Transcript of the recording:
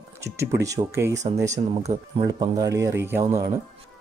ചുറ്റിപ്പിടിച്ചോ ഒക്കെ ഈ സന്ദേശം നമുക്ക് നമ്മളുടെ പങ്കാളിയെ അറിയിക്കാവുന്നതാണ്.